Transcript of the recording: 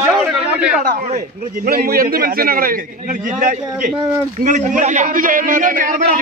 എന്ത് മനുഷ്യനാ? എന്ത്?